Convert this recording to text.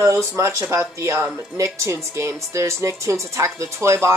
Knows much about the Nicktoons games. There's Nicktoons Attack the Toy Box.